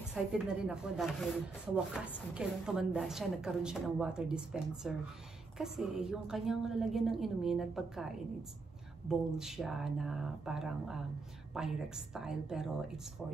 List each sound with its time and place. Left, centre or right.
0.1 s a woman's voice: centre
9.1 s a woman's voice: centre